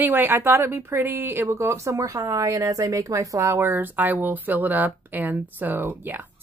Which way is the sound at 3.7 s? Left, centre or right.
Right.